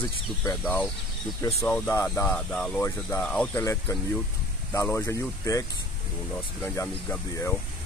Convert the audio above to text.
Do Pedal, do pessoal da loja da Autoelétrica Newton, da loja Utec, do nosso grande amigo Gabriel.